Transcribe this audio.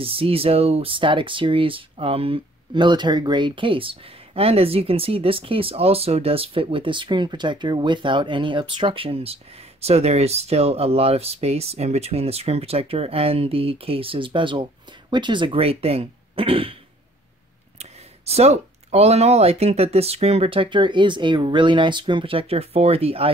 Zizo Static Series military grade case. And as you can see, this case also does fit with the screen protector without any obstructions. So there is still a lot of space in between the screen protector and the case's bezel, which is a great thing. So, all in all, I think that this screen protector is a really nice screen protector for the